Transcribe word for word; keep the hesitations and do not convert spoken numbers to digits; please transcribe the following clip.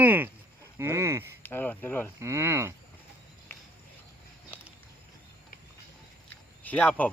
อืม จะหล่นจะหล่น อืม Siap.